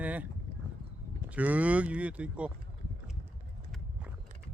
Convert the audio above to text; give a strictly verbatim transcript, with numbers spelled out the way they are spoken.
네. 저기 위에도 있고.